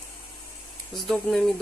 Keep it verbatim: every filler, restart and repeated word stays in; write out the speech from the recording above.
Сдобная.